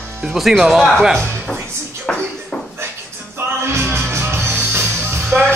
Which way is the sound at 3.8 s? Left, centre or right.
Right.